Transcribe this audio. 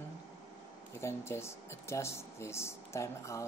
You can just adjust this timeout.